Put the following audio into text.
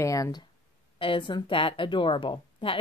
Isn't that adorable? That